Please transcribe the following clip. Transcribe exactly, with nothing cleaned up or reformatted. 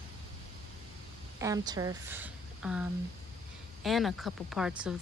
Amturf, um, and a couple parts of